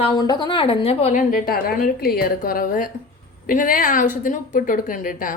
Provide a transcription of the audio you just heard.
സൗണ്ടൊക്കെ ഒന്ന് അടഞ്ഞ പോലെ ഉണ്ട് കേട്ടോ, അതാണ് ഒരു ക്ലിയർ കുറവ്. പിന്നെ ഇതേ ആവശ്യത്തിന് ഉപ്പിട്ട് കൊടുക്കുന്നുണ്ട് കേട്ടോ.